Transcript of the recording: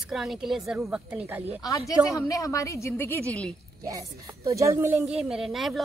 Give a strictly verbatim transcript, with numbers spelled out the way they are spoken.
मुस्कुराने के लिए ज़रूर वक्त निकालिए। आज जैसे हमने हमारी जिंदगी जी ली। यस, तो जल्द मिलेंगे मेरे नए ब्लॉग।